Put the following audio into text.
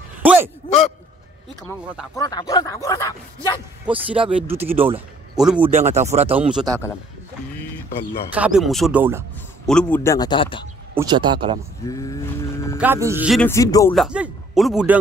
Oui. I kaman kɔrɔta, kɔrɔta, kɔrɔta, kɔrɔta. Ko sida bɛ dutigi dɔw la, olu b'u den ka taa fura ta, u muso t'a kalama. K'a bɛ muso dɔw la, olu b'u den ka taa ta, u cɛ t'a kalama. K'a bɛ jeune fille dɔw la, olu b'u den.